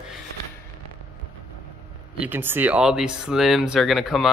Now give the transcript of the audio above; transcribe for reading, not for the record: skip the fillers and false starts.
You can see all these slims are gonna come